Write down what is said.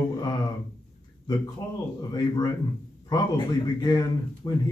The call of Abe Rutten probably began when he